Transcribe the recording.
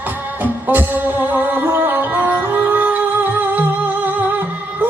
โอ้